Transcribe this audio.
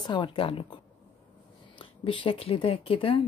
وارجع لكم بالشكل ده كده.